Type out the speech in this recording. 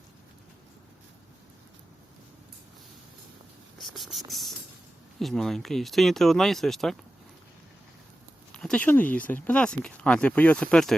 Кс-кс-кс. Їж, маленька, їж. Сьогодні ти одна їсиш, так? А ти що не їсиш? Безасеньки. А, ти поїла тепер ти.